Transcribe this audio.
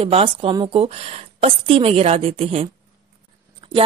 बाज़ कौमों को पस्ती में गिरा देते हैं। या।